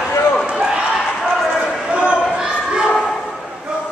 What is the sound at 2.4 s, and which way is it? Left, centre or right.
Children playing, centre.